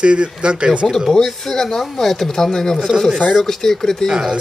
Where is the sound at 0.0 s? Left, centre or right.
Right.